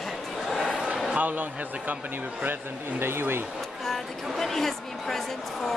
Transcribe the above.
How long has the company been present in the UAE? The company has been present for